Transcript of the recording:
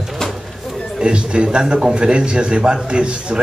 Dando conferencias, debates.